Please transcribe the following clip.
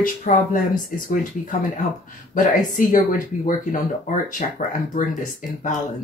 Problems is going to be coming up, but I see you're going to be working on the heart chakra and bring this in balance.